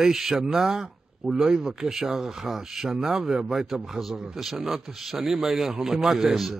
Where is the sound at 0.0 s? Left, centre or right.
Centre.